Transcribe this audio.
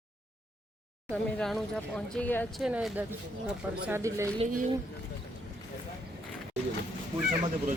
અમે રણુજા પહોંચી ગયા છે ને પ્રસાદી લઈ લઈએ.